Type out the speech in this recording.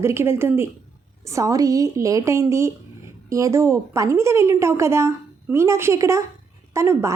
దగ్గరికి వెళ్తుంది. Sorry late అయింది, ఏదో పని మీద వెళ్ళుంటావు కదా, మీనాక్షి ఎక్కడా? తను.